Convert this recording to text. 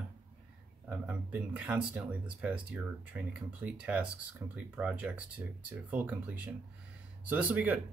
I've been constantly this past year trying to complete tasks, complete projects to full completion. So this will be good.